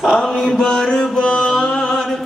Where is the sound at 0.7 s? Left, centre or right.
Left.